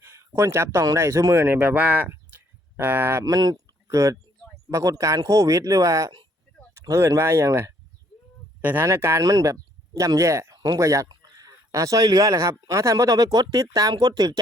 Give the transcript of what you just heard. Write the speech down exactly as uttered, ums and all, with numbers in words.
คนจับต้องได้ซุมื้อนี่แบบว่า อ่ามันเกิดปรากฏการณ์โควิด หรือว่า เขาเอิ้นว่าอหยังล่ะ สถานการณ์มันแบบย่ำแย่ผมก็อยาก อ่าช่วยเหลือแหละครับอ่าท่านบ่ต้องไปกดติดตามกดถึก